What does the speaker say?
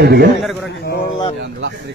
Ian lak.